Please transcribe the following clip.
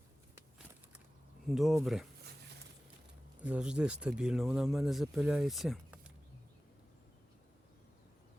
Добре. Завжди стабільно вона в мене запиляється.